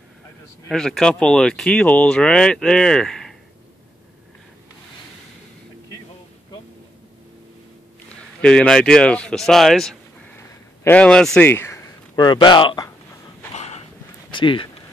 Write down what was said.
There's a couple of keyholes right there. Give you an idea of the size. And let's see, we're about 2.